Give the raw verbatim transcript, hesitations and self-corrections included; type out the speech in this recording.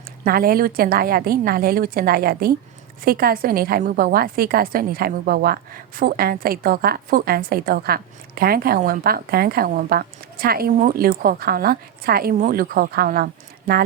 နာလဲလူကျင်သားရသည်နာလဲလူကျင်သားရသည်စိတ်ကဆွနေထိုင်မှုဘဝစိတ်ကဆွနေထိုင်မှုဘဝဖုအန်စိတ်တော့ကဖုအန်စိတ်တော့ခခန်းခံဝင်ပေါက်ခန်းခံဝင်ပေါက်ချာအိမှုလူခေါ်ခေါင်လောချာအိမှုလူခေါ်ခေါင်လောနာ။